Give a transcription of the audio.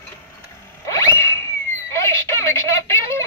My stomach's not the only